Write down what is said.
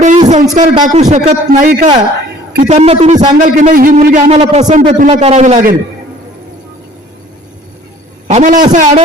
संस्कार टाकू शकत नाही का की त्यांना तुम्ही सांगाल की नाही, ही मुलगी आम्हाला पसंत आहे, तुला करावी लागेल? आम्हाला असं.